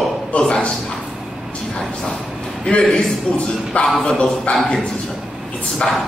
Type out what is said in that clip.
二三十台机台以上，因为离子布置大部分都是单片制程，一次打。